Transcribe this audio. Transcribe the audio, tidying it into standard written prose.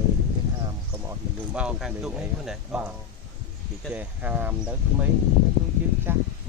គេហាមកុំឲ្យមកលេង មកខាងទូកនេះណា បាទគេចេះហាមទៅក្មេងដូចយើងចាស់។